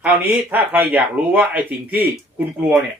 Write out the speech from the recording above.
คราวนี้ถ้าใครอยากรู้ว่าไอ้สิ่งที่คุณกลัวเนี่ย